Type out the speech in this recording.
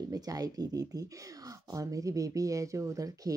मैं चाय पी रही थी और मेरी बेबी है जो उधर खेल।